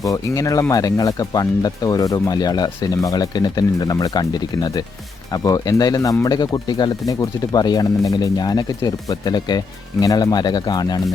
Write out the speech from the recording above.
അപ്പോൾ ഇങ്ങനെയുള്ള മരങ്ങളൊക്കെ പണ്ടത്തെ ഓരോരോ മലയാള സിനിമകളൊക്കെ തന്നെ ഉണ്ട് നമ്മൾ കണ്ടിരിക്കുന്നത്. അപ്പോൾ എന്തായാലും നമ്മുടെയൊക്കെ കുട്ടിക്കാലത്തിനെ കുറിച്ചിട്ട് പറയുകയാണെന്നുണ്ടെങ്കിൽ ഞാനൊക്കെ ചെറുപ്പത്തിലൊക്കെ ഇങ്ങനെയുള്ള മരമൊക്കെ കാണുകയാണെന്നുണ്ടെങ്കിൽ.